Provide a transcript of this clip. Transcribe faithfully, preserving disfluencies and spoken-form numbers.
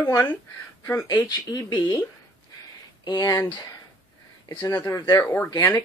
One from H E B, and it's another of their organic.